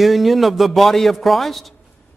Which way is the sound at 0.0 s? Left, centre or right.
Centre.